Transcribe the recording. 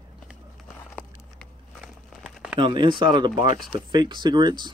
On the inside of the box, the fake cigarettes.